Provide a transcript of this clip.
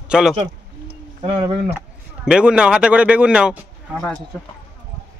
চলো। বেগুন নাও, হাতে করে বেগুন নাও।